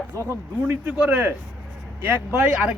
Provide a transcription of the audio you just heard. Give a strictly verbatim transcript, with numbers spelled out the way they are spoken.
যখন দুর্নীতি করে এক ভাই আরেক।